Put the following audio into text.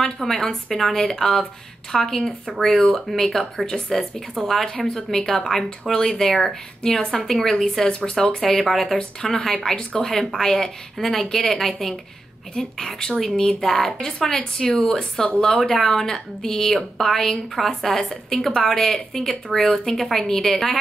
I wanted to put my own spin on it of talking through makeup purchases, because a lot of times with makeup, I'm totally there. You know, something releases, we're so excited about it, there's a ton of hype, I just go ahead and buy it, and then I get it and I think, I didn't actually need that. I just wanted to slow down the buying process, think about it, think it through, think if I need it. I